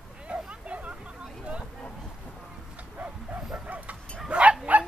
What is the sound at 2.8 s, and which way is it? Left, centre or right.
Bow-wow, right.